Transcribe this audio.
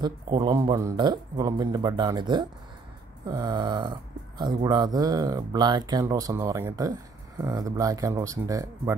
കുളമ്പുണ്ട്, കുളമ്പിന്റെ ബഡാണിത്. അതുകൂടാതെ black and rose എന്ന് പറഞ്ഞിട്ട് അത് ബ്ലാക്ക് ആൻഡ് റോസിന്റെ ബഡ്.